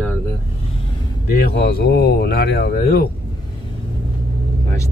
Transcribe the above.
Yerda bexos, o naryoqda yo'q. Mana shu.